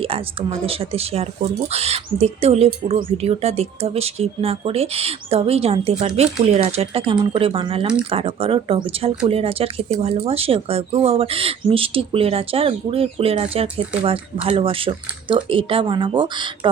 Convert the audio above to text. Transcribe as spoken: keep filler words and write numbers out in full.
আজ তোমাদের সাথে শেয়ার করব। দেখতে হলে পুরো ভিডিওটা দেখতে হবে স্কিপ না করে, তবেই জানতে পারবে কুলের আচারটা কেমন করে বানালাম। কারো কারো টক ঝাল কুলের আচার খেতে ভালোবাসে, কেউ কেউ আবার মিষ্টি কুলের আচার, গুড়ের কুলের আচার খেতে ভালোবাসো। তো এটা বানাবো।